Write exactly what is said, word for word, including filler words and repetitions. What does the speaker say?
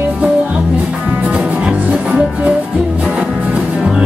For walking, that's just what they'll do.